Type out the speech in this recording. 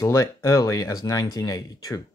early as 1982.